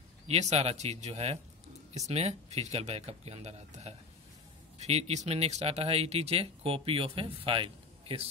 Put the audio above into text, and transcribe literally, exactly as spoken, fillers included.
ये सारा चीज़ जो है इसमें फिजिकल बैकअप के अंदर आता है। फिर इसमें नेक्स्ट आता है it is a copy of a file. A.